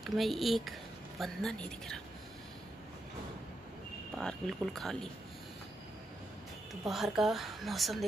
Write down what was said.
में एक बंदा नहीं दिख रहा, पार्क बिल्कुल खाली। तो बाहर का मौसम।